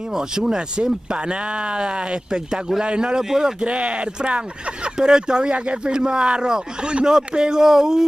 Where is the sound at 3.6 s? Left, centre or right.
Right.